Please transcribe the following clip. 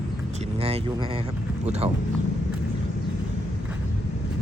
กินง่ายอยู่ง่ายครับผู้เฒ่า